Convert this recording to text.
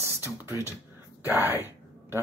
Stupid guy.